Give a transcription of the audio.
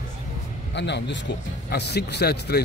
Ah não, desculpa. A 573.